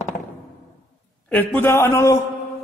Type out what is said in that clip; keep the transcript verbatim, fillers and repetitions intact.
Evet, bu da analog.